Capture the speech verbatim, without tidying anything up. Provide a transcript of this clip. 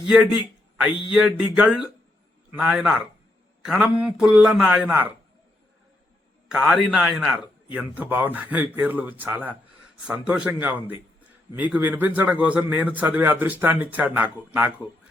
అయ్యడి అయ్యడిగళ్ నాయనార్, కణంపుల్ల నాయనార్, కారి నాయనార్. ఎంత బాగున్నాయో ఈ పేర్లు, చాలా సంతోషంగా ఉంది. మీకు వినిపించడం కోసం నేను చదివే అదృష్టాన్ని ఇచ్చాడు నాకు నాకు.